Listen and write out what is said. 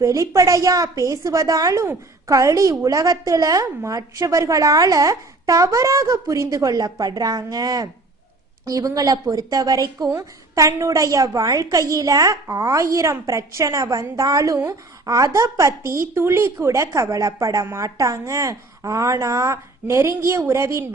வெளிப்படையா பேசுவதாலும் களி உலகத்துல மற்றவர்களால தவறாக புரிந்து கொள்ளப்படுறாங்க. இவங்களை பொறுத்த வரைக்கும் தன்னுடைய வாழ்க்கையில 1000 பிரச்சனை வந்தாலும் அதை பத்தி துளி கூட கவலைப்பட மாட்டாங்க. ஆனா நெருங்கிய உறவின்